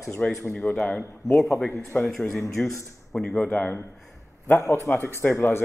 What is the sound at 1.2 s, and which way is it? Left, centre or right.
Speech, centre.